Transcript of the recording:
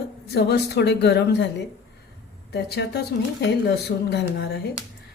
जवस थोडे गरम झाले, त्याच्यातच मी हे लसूण घालणार आहे.